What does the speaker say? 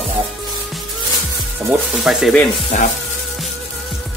นะครับ สมมติคุณไปเซเว่นนะครับ